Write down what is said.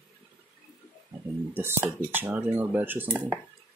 I think this should be charging or battery something.